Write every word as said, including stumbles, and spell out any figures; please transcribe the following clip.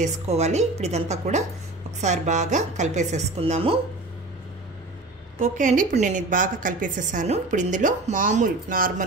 వేసుకోవాలి. ఇప్పుడు ఇదంతా కూడా ఒకసారి బాగా కలిపేసేసుకుందాము. ఓకే అండి, ఇప్పుడు నేను ఇది బాగా కలిపేసేసాను. ఇప్పుడు ఇందులో మామూలు నార్మల్.